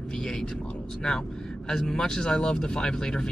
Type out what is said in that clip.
V8 models. Now, as much as I love the 5-liter